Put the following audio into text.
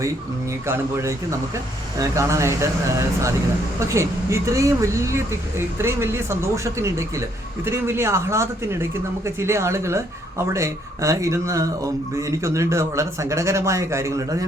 കാണുമ്പോഴേക്കും നമുക്ക് കാണാനായിട്ട് സാധിക്കുന്നത്. പക്ഷേ ഇത്രയും വലിയ സന്തോഷത്തിനിടയ്ക്കിൽ, ഇത്രയും വലിയ ആഹ്ലാദത്തിനിടയ്ക്ക് നമുക്ക് ചില ആളുകൾ അവിടെ ഇരുന്ന്, എനിക്കൊന്ന് രണ്ട് വളരെ സങ്കടകരമായ കാര്യങ്ങളുണ്ട്. അത് ഞാൻ